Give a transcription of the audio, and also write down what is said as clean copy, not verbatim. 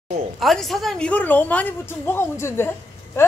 아니 사장님 이거를 너무 많이 붙으면 뭐가 문제인데? 예?